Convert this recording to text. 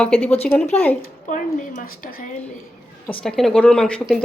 কাউকে দিব chicken fry? পরে মাছটা খাই নে। মাছটা কেন, গরুর মাংস কিন্তু।